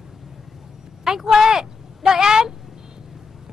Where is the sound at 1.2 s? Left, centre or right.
Centre.